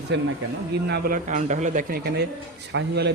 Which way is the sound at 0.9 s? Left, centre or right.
Right.